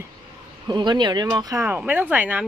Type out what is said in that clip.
หุงข้าวเหนียวด้วยหม้อข้าว ไม่ต้องใส่น้ำ